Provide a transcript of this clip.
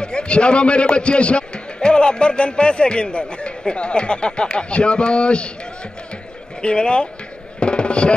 शाबाश मेरे बच्चे। اے والا بردن پیسے گھندن۔ शाबाश। ये वाला।